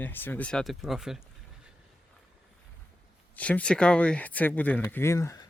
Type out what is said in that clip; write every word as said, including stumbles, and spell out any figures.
сімдесятий профіль. Чим цікавий цей будинок? Він